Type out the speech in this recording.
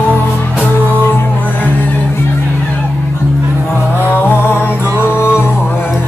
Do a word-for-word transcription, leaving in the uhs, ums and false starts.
Go away. I won't go away.